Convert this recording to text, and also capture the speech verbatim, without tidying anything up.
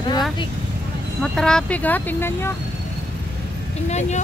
Di ba? Matraffic ha, tingnan nyo. Tingnan nyo.